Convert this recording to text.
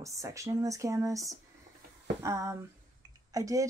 Sectioning this canvas. I did